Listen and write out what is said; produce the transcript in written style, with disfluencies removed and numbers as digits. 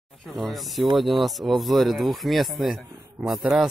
Сегодня у нас в обзоре двухместный матрас.